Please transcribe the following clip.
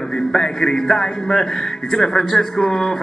Di Bakery Time insieme a Francesco.